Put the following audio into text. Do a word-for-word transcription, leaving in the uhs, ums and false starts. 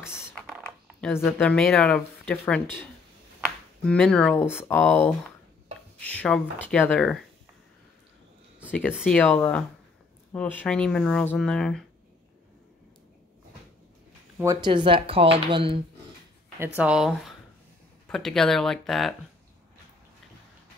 Is that they're made out of different minerals all shoved together. So you can see all the little shiny minerals in there. What is that called when it's all put together like that?